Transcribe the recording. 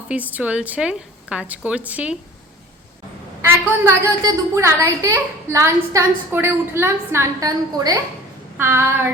Office চলছে, কাজ করছি। এখন বাজে হচ্ছে দুপুর 2:30। লাঞ্চ টাঞ্চ করে উঠলাম, স্নান টান করে। আর